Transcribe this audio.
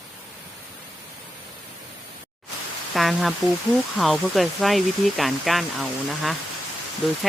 การหาปูภูเขาเพื่อก็ใช้วิธีการก้านเอานะคะ โดยใช้